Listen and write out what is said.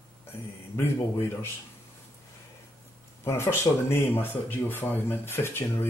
Breathable waders. When I first saw the name, I thought GO5 meant fifth generation.